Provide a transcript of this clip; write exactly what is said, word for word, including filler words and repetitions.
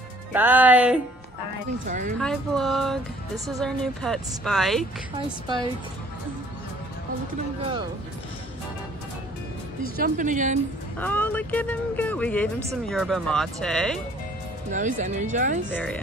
Bye. Bye. Hi vlog. This is our new pet, Spike. Hi, Spike. Oh, look at him go. He's jumping again. Oh, look at him go. We gave him some yerba mate. Now he's energized. Very.